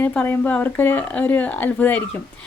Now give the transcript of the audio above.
പറയുമ്പോൾ അവർക്കൊരു അത്ഭുതമായിരിക്കും.